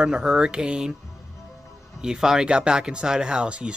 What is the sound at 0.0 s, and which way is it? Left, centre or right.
Speech, centre.